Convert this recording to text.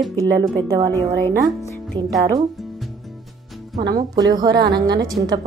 పిల్లలు పెద్దవాళ్ళు ఎవరైనా తింటారు. మనము పులిహోర అనగానే చింతపండు.